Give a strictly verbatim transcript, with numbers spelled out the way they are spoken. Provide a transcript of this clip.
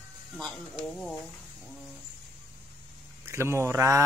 Mak oh. Gelem ora?